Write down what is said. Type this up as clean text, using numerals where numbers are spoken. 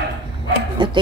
Ito.